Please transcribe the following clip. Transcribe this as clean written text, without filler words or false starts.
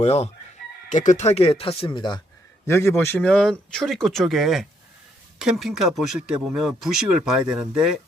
깨끗하게 탔습니다. 여기 보시면 출입구 쪽에 캠핑카 보실 때 보면 부식을 봐야 되는데.